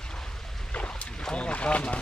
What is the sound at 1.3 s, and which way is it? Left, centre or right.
Boat, left.